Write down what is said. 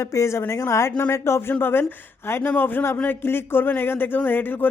পেয়ে যাবেন। এখানে হাইট নামে একটা অপশন পাবেন, হাইট নামে অপশন আপনারা ক্লিক করবেন। এখানে দেখতে পাবেন হেটিল করে।